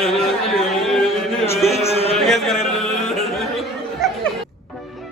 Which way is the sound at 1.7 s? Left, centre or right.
Left.